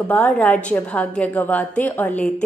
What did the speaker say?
बार राज्य भाग्य गवाते और लेते।